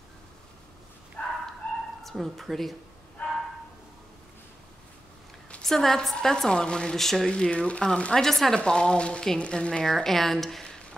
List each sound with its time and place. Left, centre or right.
1.2 s chicken: left
2.0 s speech: centre
3.2 s a sound: left
5.6 s a woman's voice: centre
8.5 s a woman's voice: centre
9.8 s speech: centre